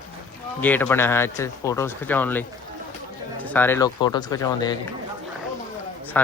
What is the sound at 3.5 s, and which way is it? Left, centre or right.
Speech, centre.